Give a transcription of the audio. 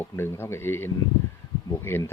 วก1เท่ากับ an บวก n.